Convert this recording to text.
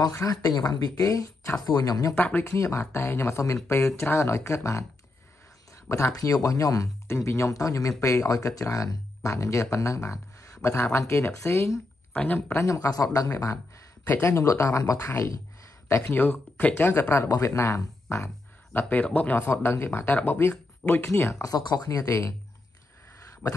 បងខ្លះទិញអីវ៉ាន់ពីគេ chat សួរខ្ញុំខ្ញុំប្រាប់ដូចគ្នាបាទតែខ្ញុំអត់សូវមានពេលច្រើនឲ្យគិតបាទបើថាភ្ញៀវរបស់ខ្ញុំទិញពីខ្ញុំទៅខ្ញុំមានពេលឲ្យគិតច្រើនបាទខ្ញុំនិយាយតែប៉ុណ្ណឹងបាទបើថាអីវ៉ាន់គេអ្នកផ្សេងតែខ្ញុំក៏សោតដឹងដែរបាទភាគច្រើនខ្ញុំលក់តែអីវ៉ាន់របស់ថៃតែភ្ញៀវភាគច្រើនគាត់ប្រើរបស់វៀតណាមបាទដល់ពេលរបបខ្ញុំអត់សូវដឹងទេបាទតែរបបវាដូចគ្នាអត់សូវខុសគ្នាទេ។